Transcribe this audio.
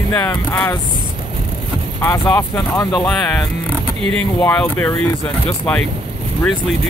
Them as often on the land, eating wild berries, and just like grizzly